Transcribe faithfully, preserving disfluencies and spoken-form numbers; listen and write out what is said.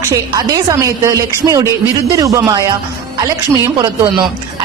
പക്ഷേ അതേ സമയത്ത് ലക്ഷ്മിയുടെ വിരുദ്ധ രൂപമായ അലക്ഷ്മിയും പുറത്തുവന്നു.